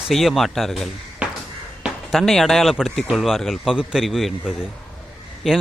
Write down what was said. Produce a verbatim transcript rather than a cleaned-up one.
செய்ய மாட்டார்கள். தன்னை அடையாளப்படுத்திக் கொள்வார்கள். பகுத்தறிவு என்பது.